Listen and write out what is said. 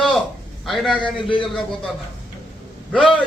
అయినా కానీ లీగల్ గా పోతాను.